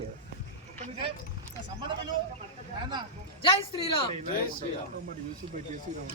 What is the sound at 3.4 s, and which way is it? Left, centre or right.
Speech, left.